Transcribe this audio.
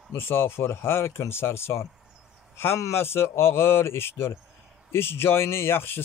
Musofir har kun sarson. Hammasi og'ir ishdir. Ish joyni yaxshi.